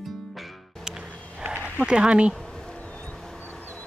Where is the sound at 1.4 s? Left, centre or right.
Right.